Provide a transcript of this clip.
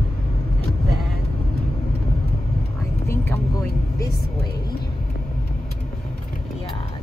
And then I think I'm going this way. Yeah.